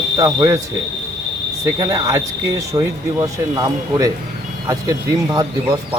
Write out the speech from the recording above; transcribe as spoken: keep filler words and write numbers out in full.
হয়েছে, সেখানে আজকে শহীদ দিবসের নাম করে আজকে ডিম ভাত দিবস।